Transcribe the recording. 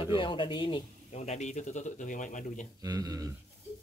Itu yang udah di ini, yang udah di itu tuh yang madunya.